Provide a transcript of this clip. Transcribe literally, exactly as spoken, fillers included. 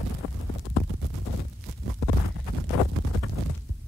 (no speech)